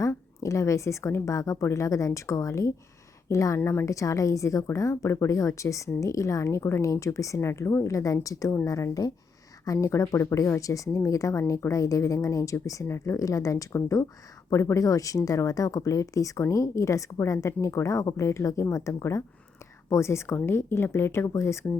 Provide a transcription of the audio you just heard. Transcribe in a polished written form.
ఇలా వేసేసుకొని బాగా పొడిలాగా దంచుకోవాలి. ఇలా అన్నామంటే చాలా ఈజీగా కూడా పొడి పొడిగా వచ్చేస్తుంది. ఇలా అన్నీ కూడా నేను చూపిస్తున్నట్లు ఇలా దంచుతూ ఉన్నారంటే అన్నీ కూడా పొడి పొడిగా వచ్చేసింది. మిగతావన్నీ కూడా ఇదే విధంగా నేను చూపిస్తున్నట్లు ఇలా దంచుకుంటూ పొడి పొడిగా వచ్చిన తర్వాత ఒక ప్లేట్ తీసుకొని ఈ రసకు పొడి అంతటిని కూడా ఒక ప్లేట్లోకి మొత్తం కూడా పోసేసుకోండి. ఇలా ప్లేట్లోకి పోసేసుకున్న.